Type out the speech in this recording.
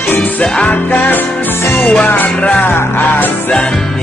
Seakan suara azan.